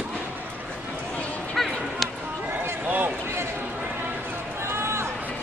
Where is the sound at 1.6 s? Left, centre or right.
Centre.